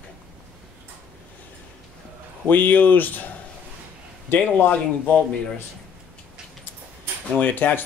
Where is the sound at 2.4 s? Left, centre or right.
Left.